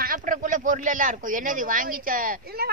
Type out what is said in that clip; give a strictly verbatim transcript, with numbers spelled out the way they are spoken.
சாப்பிட்றக்குள்ள பொருள் எல்லாம் இருக்கும். என்னது வாங்கி.